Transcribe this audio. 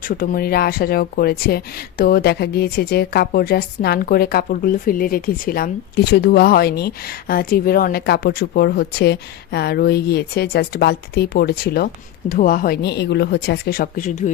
ছোটোমণিরা আসা যাওয়া করেছে, তো দেখা গিয়েছে যে কাপড় জাস্ট স্নান করে কাপড়গুলো ফেলে রেখেছিলাম, কিছু ধোয়া হয়নি। টিভিরও অনেক কাপড় চোপড় হচ্ছে রয়ে গিয়েছে, জাস্ট বালতিতেই পড়েছিল, ধোয়া হয়নি। এগুলো হচ্ছে আজকে সব কিছু ধুয়ে।